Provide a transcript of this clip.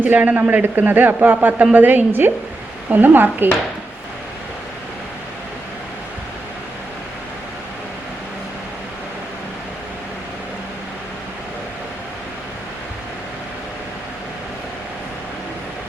ഇഞ്ചിലാണ് നമ്മൾ എടുക്കുന്നത്. അപ്പോൾ ആ 19.5 ഇഞ്ച് ഒന്ന് മാർക്ക് ചെയ്യുക.